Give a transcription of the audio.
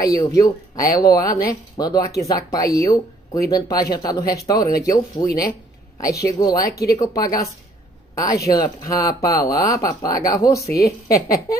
Eu, viu? A Eloá, né? Mandou aqui pra eu, cuidando pra jantar no restaurante. Eu fui, né? Aí chegou lá e queria que eu pagasse a janta. Rapaz, lá pra pagar você.